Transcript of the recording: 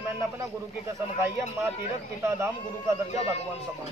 मैंने अपना गुरु की कसम खाई है, माँ तीरथ पिता धाम, गुरु का दर्जा भगवान समान।